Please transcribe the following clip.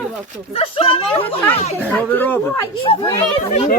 За що ви його? Що ви робите?